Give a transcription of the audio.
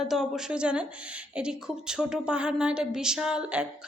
তো অবশ্যই জানেন, এটি খুব ছোট পাহাড় না, এটা বিশাল এক।